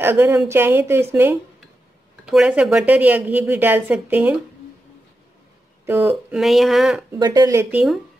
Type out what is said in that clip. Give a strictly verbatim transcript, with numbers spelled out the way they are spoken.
अगर हम चाहें तो इसमें थोड़ा सा बटर या घी भी डाल सकते हैं। तो मैं यहाँ बटर लेती हूँ।